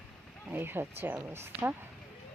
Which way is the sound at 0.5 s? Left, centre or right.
Right.